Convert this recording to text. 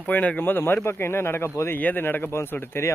போயின்னு இருக்கும்போது மறுபக்கம் என்ன நடக்க போகுது ஏது நடக்க போகுதுன்னு சொல்லிட்டு தெரியாம.